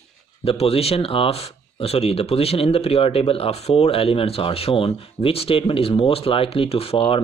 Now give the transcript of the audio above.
The position in the periodic table of four elements are shown. Which statement is most likely to form